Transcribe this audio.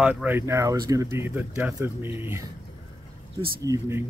Right now is going to be the death of me this evening.